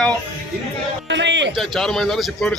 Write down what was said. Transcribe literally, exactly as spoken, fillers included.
पंचायत चार महिने झाले शिकवण.